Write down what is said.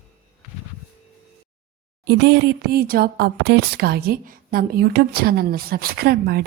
ಇದೇ ರೀತಿ ಜಾಬ್ ಅಪ್ಡೇಟ್ಸ್ಗಾಗಿ ನಮ್ಮ ಯೂಟ್ಯೂಬ್ ಚಾನಲ್ನ ಸಬ್ಸ್ಕ್ರೈಬ್ ಮಾಡಿ.